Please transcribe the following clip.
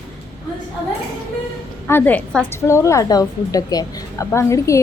അതെ, ഫസ്റ്റ് ഫ്ലോറിലാട്ടോ ഫുഡൊക്കെ. അപ്പോൾ അങ്ങോട്ട്.